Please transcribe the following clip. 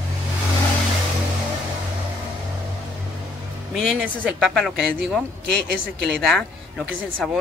Miren, ese es el pápalo que les digo, que es el que le da lo que es el sabor.